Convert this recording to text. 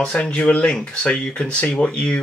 I'll send you a link so you can see what you